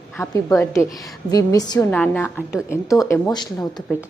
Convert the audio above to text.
Happy birthday, we miss you నాన్న అంటూ ఎంతో ఎమోషనల్ అవుతూ పెట్టి.